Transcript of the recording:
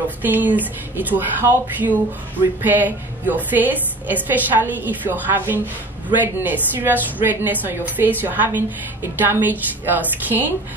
Of things. It will help you repair your face, especially if you're having redness, serious redness on your face, you're having a damaged skin.